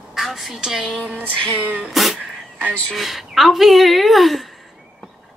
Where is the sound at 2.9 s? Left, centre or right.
Centre.